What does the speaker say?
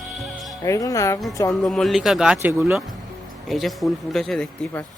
আর এগুলো নানা রকম চন্দ্রমল্লিকা গাছ, এগুলো এই যে ফুল ফুটেছে দেখতেই পাচ্ছ।